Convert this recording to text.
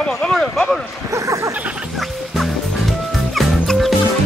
Vámonos, vámonos, vámonos.